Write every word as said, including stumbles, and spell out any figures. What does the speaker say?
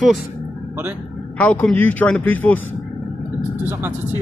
Force? Pardon? How come you joined the police force? Does that matter to you?